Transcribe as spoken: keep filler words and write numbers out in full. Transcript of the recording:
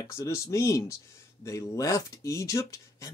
Exodus means. They left Egypt and